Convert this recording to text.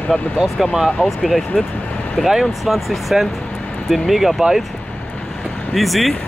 Gerade mit Oscar mal ausgerechnet. 23 Cent den Megabyte. Easy.